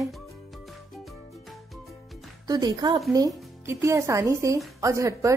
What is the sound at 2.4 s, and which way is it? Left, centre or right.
A woman's voice, centre.